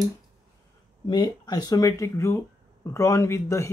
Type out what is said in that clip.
में isometric view drawn with the.